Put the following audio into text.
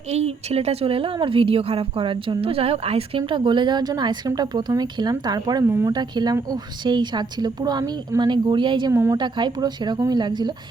এই ছেলেটা চলে এলো আমার ভিডিও খারাপ করার জন্য। তো যাই হোক, আইসক্রিমটা গলে যাওয়ার জন্য আইসক্রিমটা প্রথমে খেলাম, তারপরে মোমোটা খেলাম। উহ, সেই স্বাদ ছিল পুরো। আমি মানে গড়িয়ায় যে মোমোটা খাই পুরো সেরকমই লাগছিল।